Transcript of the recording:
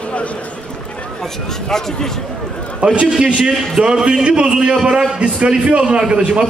Açık yeşil dördüncü bozunu yaparak diskalifiye oldun arkadaşım.